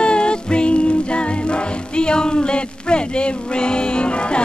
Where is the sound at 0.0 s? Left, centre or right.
Left.